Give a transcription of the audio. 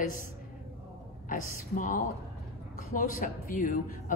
A small close-up view.